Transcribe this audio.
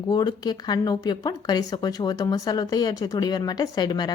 ગોળ કે ખાંડનો ઉપયોગ પણ કરી શકો છો. તો મસાલો તૈયાર છે, થોડી વાર માટે સાઈડમાં.